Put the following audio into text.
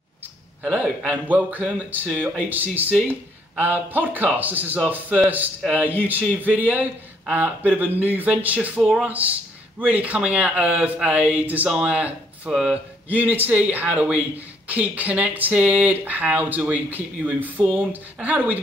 Hello and welcome to HCC podcast. This is our first YouTube video, a bit of a new venture for us, really coming out of a desire for unity. How do we keep connected? How do we keep you informed? And how do we